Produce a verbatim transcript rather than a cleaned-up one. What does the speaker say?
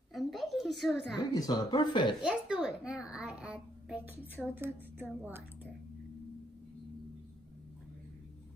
And baking soda. Baking soda, perfect. Let's do it. Now I add baking soda to the water.